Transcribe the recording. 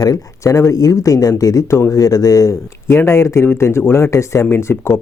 ஜனவரி 25ஆம் தேதி துவங்குகிறது. 2025 உலக டெஸ்ட் சாம்பியன்ஷிப் கோப்பை.